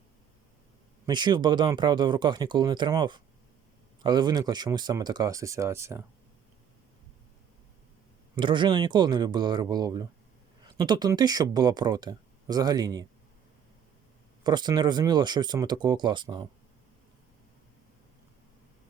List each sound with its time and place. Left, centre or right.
1.0 s speech: centre
8.4 s speech: centre
14.4 s speech: centre